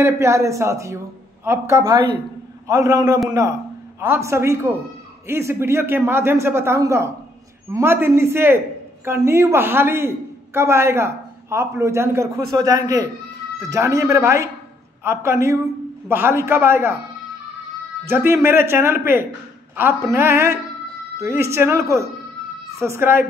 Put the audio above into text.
मेरे प्यारे साथियों, आपका भाई ऑलराउंडर मुन्ना आप सभी को इस वीडियो के माध्यम से बताऊंगा मद्य निषेध का न्यू बहाली कब आएगा। आप लोग जानकर खुश हो जाएंगे। तो जानिए मेरे भाई, आपका न्यू बहाली कब आएगा। यदि मेरे चैनल पे आप नए हैं तो इस चैनल को सब्सक्राइब।